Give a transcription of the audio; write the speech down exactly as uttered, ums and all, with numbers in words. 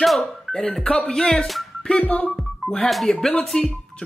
Show that in a couple years, people will have the ability to